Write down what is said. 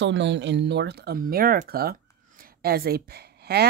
Known in North America as a